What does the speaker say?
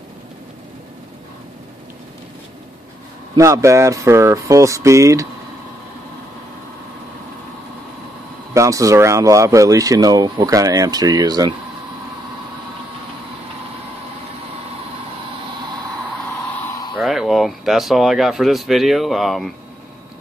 Not bad for full speed. Bounces around a lot, but at least you know what kind of amps you're using. Alright, well, that's all I got for this video.